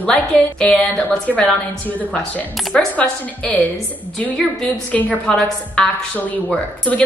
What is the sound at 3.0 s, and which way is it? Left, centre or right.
Speech, centre.